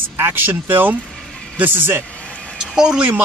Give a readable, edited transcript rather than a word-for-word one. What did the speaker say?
Action film, this is it. Totally.